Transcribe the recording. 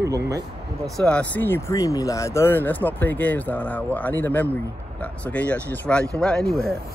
Long, mate. But sir, I've seen you pre me, like, don't, let's not play games now. Like, what, I need a memory. Like, so can you actually just write? You can write anywhere.